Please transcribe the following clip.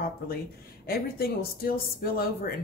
Properly, everything will still spill over and